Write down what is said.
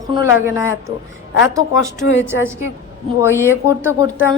কখনো লাগে না, এত এত কষ্ট হয়েছে আজকে ইয়ে করতে করতে আমি।